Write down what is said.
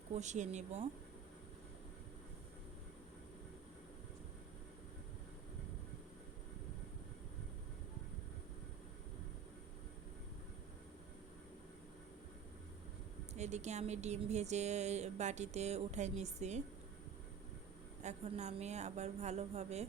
কষিয়ে নেব। এদিকে আমি ডিম ভেজে বাটিতে উঠাই নিছি। এখন আমি আবার ভালোভাবে